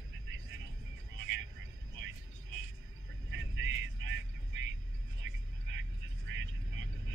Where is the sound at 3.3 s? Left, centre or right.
Right.